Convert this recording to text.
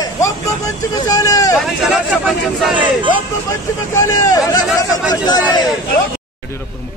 ಒಬ್ಬ ಪಂಚಮಸಾಲಿ, ಒಬ್ಬ ಪಂಚಮಸಾಲಿ. ಯಡಿಯೂರಪ್ಪರು.